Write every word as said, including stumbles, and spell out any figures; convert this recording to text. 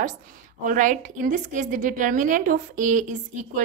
Alright, in this case the determinant of A is equal